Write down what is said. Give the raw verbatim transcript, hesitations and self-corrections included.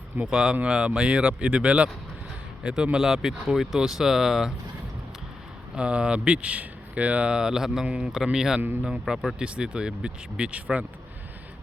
Mukhang ah, mahirap i-develop. Ito, malapit po ito sa ah, beach. Kaya lahat ng karamihan ng properties dito ay beach, beach front.